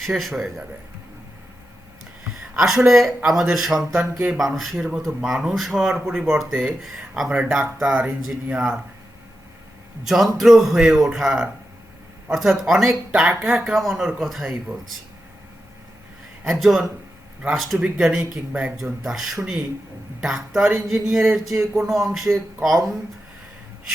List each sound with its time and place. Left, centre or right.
0.0 s speech: centre
2.6 s speech: centre
6.5 s speech: centre
10.0 s speech: centre
16.4 s speech: centre
17.7 s speech: centre
18.8 s speech: centre